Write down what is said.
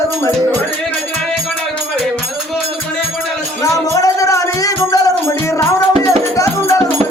గుమ్మడి. నా మొగడైతే రాని గుండాల గుమ్మడి, రాము రాము గుండాల గుమ్మడి.